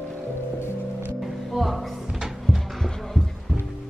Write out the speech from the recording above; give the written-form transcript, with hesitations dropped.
Books.